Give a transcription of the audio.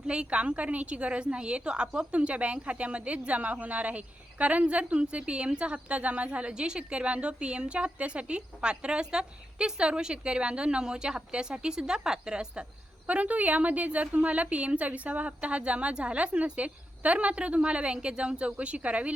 कुठलंही काम करण्याची गरज नाही आहे, तो आपोआप तुमच्या बँक खात्यामध्ये जमा होणार आहे. कारण जर तुमचे PMचा हप्ता जमा झाला, जे शेतकरी बांधव PMच्या हप्त्यासाठी पात्र असतात ते सर्व शेतकरी बांधव नमोच्या हप्त्यासाठी सुद्धा पात्र असतात. परंतु यामध्ये जर तुम्हाला PMचा 20वा हप्ता हा जमा झालाच नसेल तर मात्र तुम्हाला बँकेत जाऊन चौकशी करावी.